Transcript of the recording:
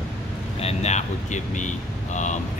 And that would give me